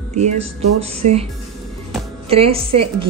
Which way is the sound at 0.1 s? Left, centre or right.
Centre.